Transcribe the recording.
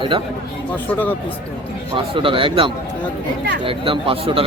এটা? 500 টাকা পিস। 500 টাকা একদম, একদম 500 টাকা।